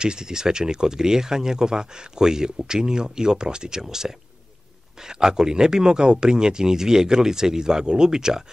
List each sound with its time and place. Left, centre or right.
0.0 s speech: right
3.8 s speech: centre